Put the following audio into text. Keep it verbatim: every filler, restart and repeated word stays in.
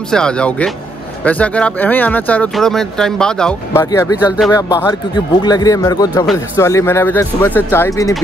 से आ जाओगे। वैसे अगर आप यहीं आना चाह रहे हो थोड़ा मैं टाइम बाद आओ। बाकी अभी चलते हुए आप बाहर, क्योंकि भूख लग रही है मेरे को जबरदस्त वाली। मैंने अभी तक सुबह से चाय भी नहीं पी।